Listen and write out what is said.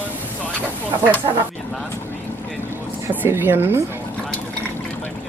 Apre sa, sa se vyann nan.